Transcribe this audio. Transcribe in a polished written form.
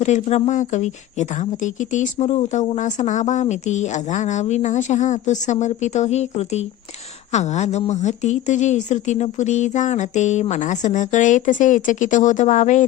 ब्रह्मा कवी. यथामती किती स्मरू तौ नासनाबामिती अजान विनाश हा तू समर्पित ही कृती. अगाध महती तुझे श्रुती न पुरी जाणते मनास न कळे तसे चकित होत बावे.